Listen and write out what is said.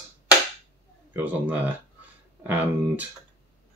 Goes on there, and